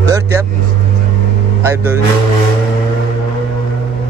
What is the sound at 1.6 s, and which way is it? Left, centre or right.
Vehicle, centre.